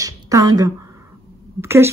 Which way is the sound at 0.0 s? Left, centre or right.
Centre.